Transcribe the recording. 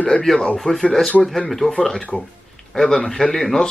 أبيض أو فلفل أسود، هل متوفر عندكم. أيضا نخلي نص.